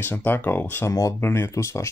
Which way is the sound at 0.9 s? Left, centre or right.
Left.